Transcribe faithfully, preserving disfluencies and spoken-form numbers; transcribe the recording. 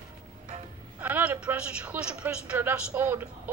I'm not the president. Who's the president? That's old.